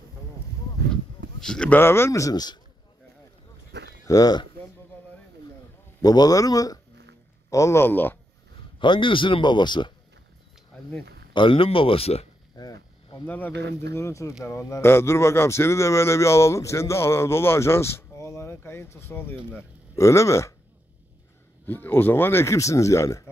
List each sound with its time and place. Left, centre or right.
1.4 s speech: centre
1.7 s speech: left
2.3 s a man's voice: left
4.0 s speech: left
6.0 s a man's voice: left
7.5 s speech: left
8.7 s speech: left
11.3 s speech: left
12.5 s a sound: left
13.2 s speech: left
13.7 s speech: left
21.6 s speech: left